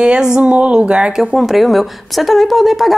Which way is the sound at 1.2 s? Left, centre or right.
Centre.